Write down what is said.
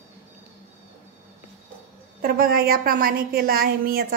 तर बघा याप्रमाणे केलं आहे मी याचा.